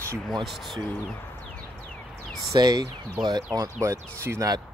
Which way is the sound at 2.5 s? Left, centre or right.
Right.